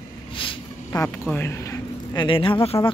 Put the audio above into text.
Popcorn. And then hawak-hawak.